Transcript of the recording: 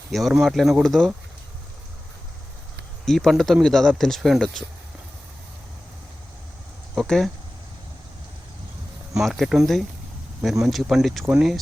ఎవరి మాటలు వినకూడదో ఈ పంటతో మీకు దాదాపు తెలిసిపోయి ఉండొచ్చు. ఓకే, మార్కెట్ ఉంది, మీరు మంచిగా పండించుకొని.